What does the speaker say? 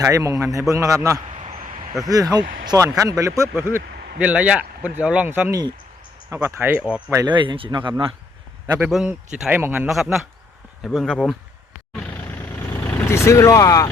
ไถหมองหันให้เบิ่งเนาะครับเนาะ ก็คือเฮาซ้อนคันไปเลยปุ๊บก็คือเว้นระยะเพิ่นสิเอาร่องซ้ำนี่ เฮาก็ไถออกไว้เลยจังซี่เนาะครับเนาะแล้วไปเบิ่งสิไถหมองหันเนาะครับเนาะให้เบิ่งครับผม มันสิซื้อล้อ